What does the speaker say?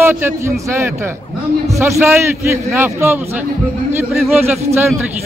Платят им за это, сажают их на автобусах и привозят в центр.